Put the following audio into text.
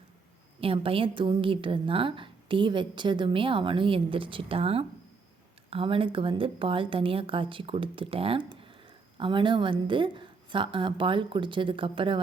என் பையன் தூங்கிட்டு இருந்தான். டீ வச்சதுமே அவனும் எந்திரிச்சிட்டான். அவனுக்கு வந்து பால் தனியாக காய்ச்சி கொடுத்துட்டேன். அவனும் வந்து பால் குடித்ததுக்கப்புறம்.